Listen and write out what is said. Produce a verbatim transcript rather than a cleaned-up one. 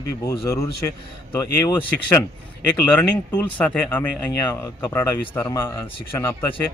બી બહુ જરૂર છે. તો એવો શિક્ષણ એક લર્નિંગ ટૂલ સાથે અમે અહીંયા કપરાડા વિસ્તારમાં શિક્ષણ આપતા છે.